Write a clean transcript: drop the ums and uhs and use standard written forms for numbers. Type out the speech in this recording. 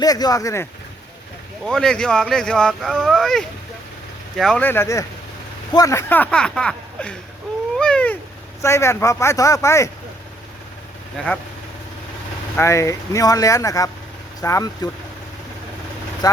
เลขที่ออกสิเนี่ย โอ้เลขที่ออกเลขที่ออกเอ้ย แจ๋วเลยเหรอดิ ควน อุ้ยใส่แว่นพอไปถอยออกไป นะครับ ไอ้นิวฮอลแลนด์นะครับ3.